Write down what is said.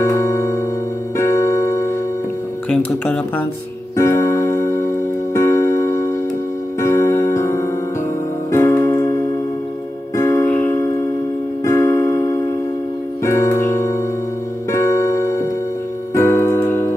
Okay, ngicela phansi.